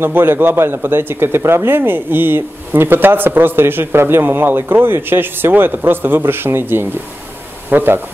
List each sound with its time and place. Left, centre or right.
0.0 s speech: right